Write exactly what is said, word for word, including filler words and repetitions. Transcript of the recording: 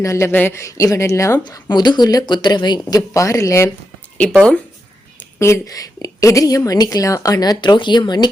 நல்லவன், இவனெல்லாம் முதுகுல குத்துறவன். இங்க பாருல, இப்போ எதிரிய மன்னிக்கலாம், ஆனா துரோகிய மன்னிக்க.